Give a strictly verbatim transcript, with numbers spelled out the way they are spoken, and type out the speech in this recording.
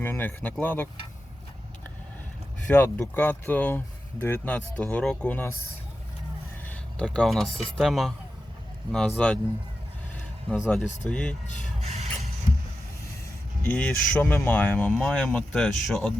Гальмівних накладок. Fiat Ducato дев'ятнадцятого року у нас. Така у нас система на задній, на ззаді стоїть. І що ми маємо? Маємо те, що